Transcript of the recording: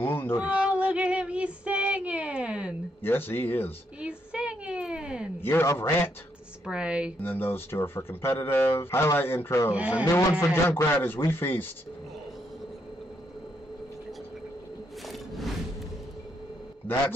Oh, look at him. He's singing. Yes, he is. He's singing. Year of Rat. Spray. And then those two are for competitive. Highlight intros. Yeah. A new one for Junkrat is We Feast. That's